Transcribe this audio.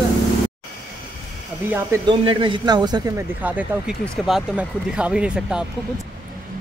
अभी यहाँ pay 2 minute में जितना हो सके मैं दिखा देता हूँ, क्योंकि उसके बाद तो मैं खुद दिखा भी नहीं सकता आपको कुछ।